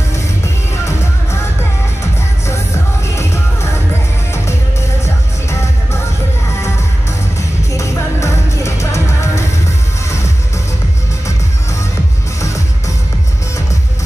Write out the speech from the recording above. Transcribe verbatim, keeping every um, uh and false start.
이런 건 어때? 다쳐 속이고 한데 이런 이런 적지 않아 뭐 킬라. Kitty run run, kitty run run.